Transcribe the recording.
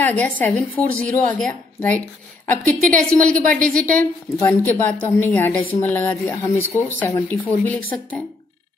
आ गया? 740 आ गया, राइट। अब कितने डेसिमल के बाद डिजिट है? 1 के बाद, तो हमने यहाँ डेसिमल लगा दिया। हम इसको 74 भी लिख सकते हैं।